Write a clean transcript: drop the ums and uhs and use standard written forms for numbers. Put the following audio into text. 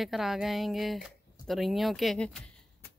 लेकर आ गएंगे तुरइयों के।